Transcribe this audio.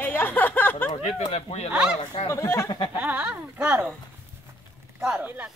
Por poquito le puye el ojo a la cara. Caro. Caro.